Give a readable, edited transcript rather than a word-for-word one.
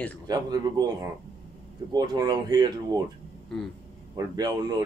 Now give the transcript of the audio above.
That's what they were going for. To go to around Hazelwood. Well, no.